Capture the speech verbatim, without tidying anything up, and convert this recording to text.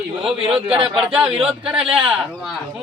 ઓ વિરોધ કરે, પ્રજા વિરોધ કરે લ્યા.